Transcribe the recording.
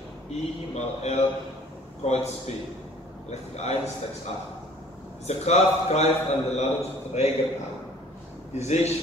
I mal R Kreuz B. Elektrik 1, Text 8. Diese Kraft greift an den Ladungsträger an, die sich